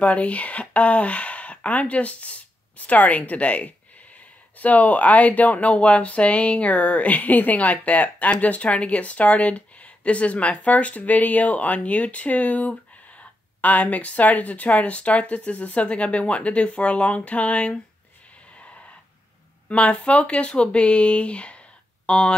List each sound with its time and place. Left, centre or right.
0.0 s speech: left
19.7 s speech: left